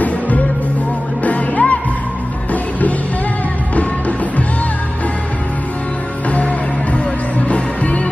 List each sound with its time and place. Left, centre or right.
1.2 s music: left
6.3 s music: left